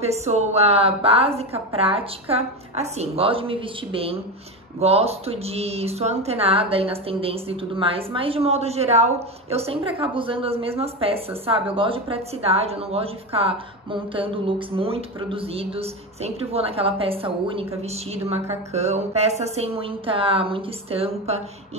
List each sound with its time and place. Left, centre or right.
0.0 s a woman's voice: right